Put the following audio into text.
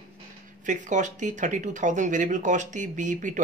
Fix cost थी 32,000, variable cost थी, BEP।